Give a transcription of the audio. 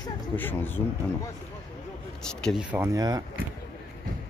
Pourquoi je suis en zoom? Ah non. Petite California.